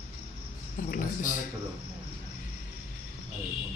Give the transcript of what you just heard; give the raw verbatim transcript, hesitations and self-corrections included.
আবার লাগাইতেছি। রেখে দাও।